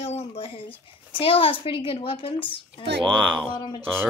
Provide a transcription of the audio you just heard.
But his tail has pretty good weapons. Wow. All